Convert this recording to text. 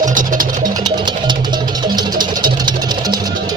(no speech)